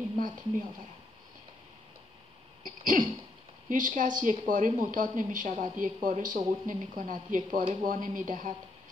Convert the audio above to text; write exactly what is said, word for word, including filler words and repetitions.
این متن می‌آورم. هیچ کس یک باره معتاد نمی شود، یک باره سقوط نمی کند، یک باره وا نمی دهد.